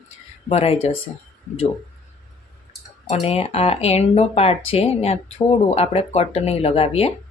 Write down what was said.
ભરાઈ જશે. જો, અને આ એન્ડનો પાર્ટ છે ત્યાં થોડું આપણે કટ નહીં લગાવીએ.